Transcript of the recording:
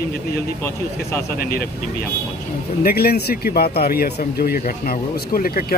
Team जितनी जल्दी पहुंची उसके साथ साथ एनडीआरएफ की टीम भी यहाँ पर पहुंची। नेगलेंसी की बात आ रही है सर, जो ये घटना हुई उसको लेकर क्या?